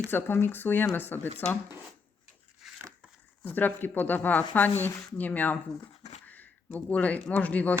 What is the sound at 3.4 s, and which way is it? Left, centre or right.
Speech, left.